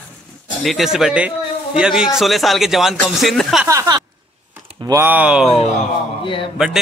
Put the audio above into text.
Latest birthday, ये अभी 16 साल के जवान कमसिन। वाह, बर्थडे।